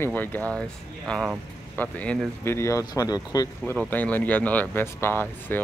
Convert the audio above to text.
Anyway, guys, about to end this video, just want to do a quick little thing, letting you guys know that Best Buy sale.